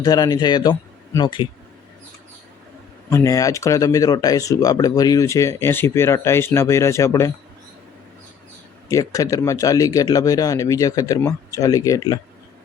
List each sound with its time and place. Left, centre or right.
0.0 s speech: centre
3.1 s speech: centre
8.9 s speech: centre